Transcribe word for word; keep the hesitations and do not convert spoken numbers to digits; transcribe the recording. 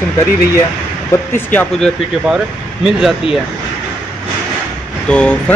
कर ही रही है। बत्तीस की आपको जो है P T O power मिल जाती है। तो।